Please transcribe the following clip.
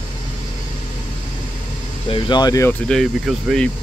So it was ideal to do because we